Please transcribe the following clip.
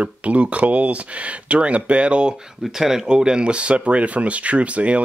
Blue Coals. During a battle, Lieutenant Odin was separated from his troops. The